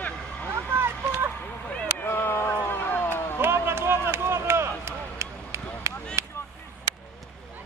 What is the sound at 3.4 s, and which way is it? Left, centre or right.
Run, right.